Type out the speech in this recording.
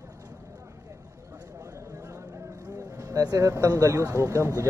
ऐसे ऐसे तंग गलियों से होकर हम गुजर।